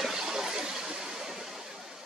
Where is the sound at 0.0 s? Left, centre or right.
Centre.